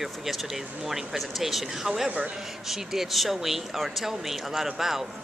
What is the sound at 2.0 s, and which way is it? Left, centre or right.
Speech, right.